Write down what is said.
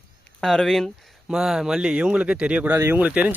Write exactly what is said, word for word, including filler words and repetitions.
அரவிந்த், ம மல்லி இவங்களுக்கு தெரியக்கூடாது. இவங்களுக்கு தெரிஞ்ச.